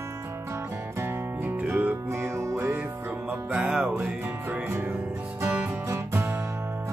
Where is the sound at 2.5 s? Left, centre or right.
Right.